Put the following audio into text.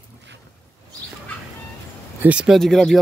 Esse pé de graviola